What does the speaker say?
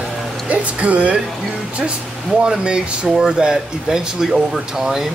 It's good. You just want to make sure that eventually over time,